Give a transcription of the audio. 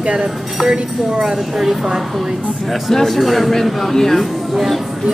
Got a 34 out of 35 points. That's the one I read about, yeah. Yeah.